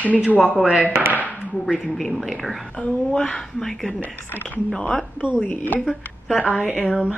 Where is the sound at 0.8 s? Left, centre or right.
Right.